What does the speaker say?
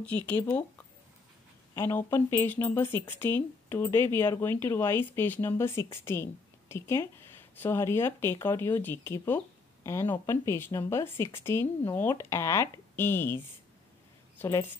GK book and open page number 16. Today we are going to revise page number 16. ठीक है? So hurry up, take out your GK book and open page number 16, Note at Ease. So let's